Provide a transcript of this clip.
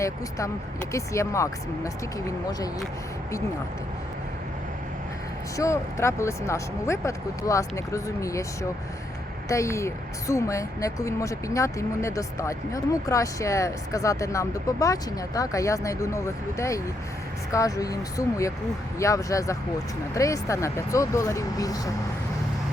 Якусь там, якийсь є максимум, наскільки він може її підняти. Що трапилось в нашому випадку? Власник розуміє, що тієї суми, на яку він може підняти, йому недостатньо. Тому краще сказати нам до побачення, так, а я знайду нових людей і скажу їм суму, яку я вже захочу, на 300, на 500 доларів більше.